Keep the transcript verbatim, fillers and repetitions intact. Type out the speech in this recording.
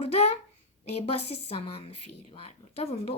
Burada e, basit zamanlı fiil var burada. Bunu da.